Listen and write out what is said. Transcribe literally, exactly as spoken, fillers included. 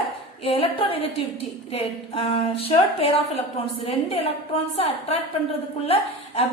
Electronegativity, shared pair of electrons, ரெண்டு எலக்ட்ரான்ஸை attract பண்றதுக்குள்ள.